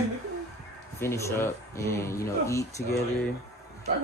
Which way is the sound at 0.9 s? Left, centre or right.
Centre.